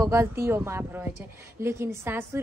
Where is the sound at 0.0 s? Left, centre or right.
Centre.